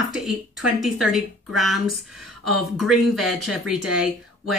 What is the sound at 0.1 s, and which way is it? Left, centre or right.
Speech, centre.